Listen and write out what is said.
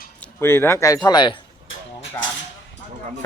มื้อนี้นะไก่เท่าไหร่ 23